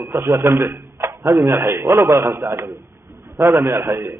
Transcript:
متصلة به، هذه من الحيض ولو بلغ 15 يوم، هذا من الحيض.